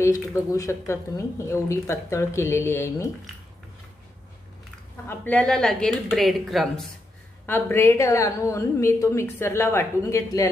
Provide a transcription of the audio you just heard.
Paste बघू शकता तुम्ही, एवढी पातळ केलेली आहे मी. आपल्याला लागेल ब्रेड क्रम्स. हा ब्रेड आणून मी तो मिक्सरला वाटून घेतलेला.